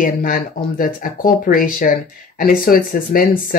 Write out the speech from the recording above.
Man, omdat a corporation, en is zoiets als mensen.